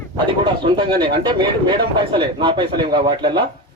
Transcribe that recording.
అది కూడా సొంతంగానే, అంటే మేడం పైసలే, నా పైసలేం కావు వాటిలల్లా.